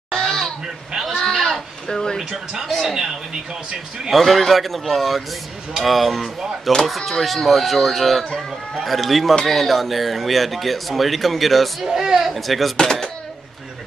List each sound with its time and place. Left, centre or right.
0.1 s a sound: centre
0.9 s speech: centre
1.2 s a sound: centre
1.9 s speech: centre
2.1 s speech: centre
4.1 s speech: centre
11.8 s speech: centre
12.3 s speech: centre